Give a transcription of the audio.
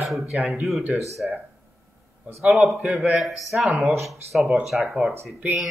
Útján gyűlt össze. Az alapköve számos szabadságharci pénz.